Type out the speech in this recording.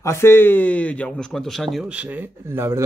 Hace ya unos cuantos años, la verdad.